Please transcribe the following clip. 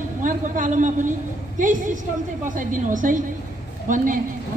उहाँहरूको पालोमा पनि केही सिस्टम चाहिँ बसाइदिनुहोस् है भन्ने।